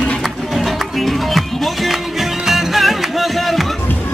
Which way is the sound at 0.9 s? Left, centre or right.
Centre.